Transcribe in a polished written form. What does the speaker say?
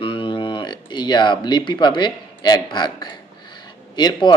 লিপি পাবে 1 ভাগ। এরপর।